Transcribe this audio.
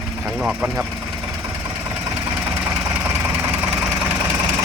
ข้างนอกก่อนครับ